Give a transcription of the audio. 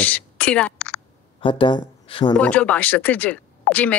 Tren. Hatta şu anda Poco başlatıcı. Cime.